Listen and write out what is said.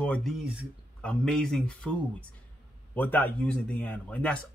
These amazing foods without using the animal. And that's